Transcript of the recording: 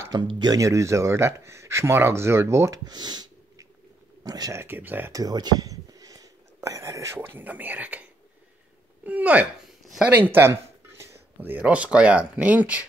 Láttam gyönyörű zöldet, smaragdzöld volt, és elképzelhető, hogy olyan erős volt, mint a méreg. Na jó, szerintem azért rossz kajánk nincs.